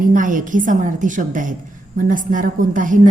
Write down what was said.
नायक हे समानार्थी शब्द आहेत. मग नसणारा कोणता आहे?